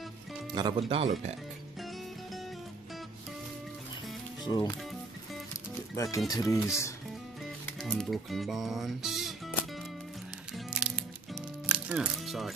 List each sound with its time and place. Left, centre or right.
0.5 s speech: centre
4.5 s speech: centre
6.1 s speech: centre
7.6 s speech: centre
10.5 s music: centre